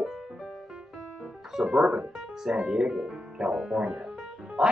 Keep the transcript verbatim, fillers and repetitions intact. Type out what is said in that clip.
Suburban San Diego, California.